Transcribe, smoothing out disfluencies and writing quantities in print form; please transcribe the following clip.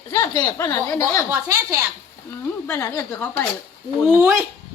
แซ่บแซ่บปะนั่นเนี่ย บ่แซ่บแซ่บ ปะนั่นเนี่ยจะเขาไป อุ้ย